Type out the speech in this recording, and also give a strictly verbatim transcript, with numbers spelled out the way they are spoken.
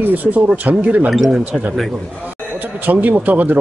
수소로 전기를 만드는 차잖아요. 네. 어차피 전기 모터가 들어.